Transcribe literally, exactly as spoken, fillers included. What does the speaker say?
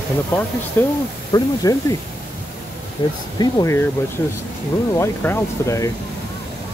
And the park is still pretty much empty. It's people here, but it's just really light crowds today.